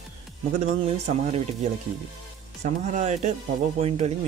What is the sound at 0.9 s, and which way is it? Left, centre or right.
Speech, centre.